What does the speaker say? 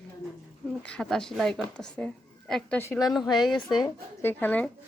খাতা সেলাই করতেছে, একটা শিলানো হয়ে গেছে যেখানে।